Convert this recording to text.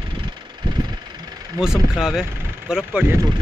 मौसम खराब है, बर्फ पड़ी है चोटी।